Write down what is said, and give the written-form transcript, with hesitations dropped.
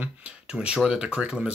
To ensure that the curriculum is